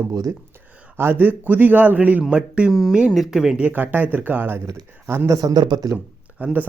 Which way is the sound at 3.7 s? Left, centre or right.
Right.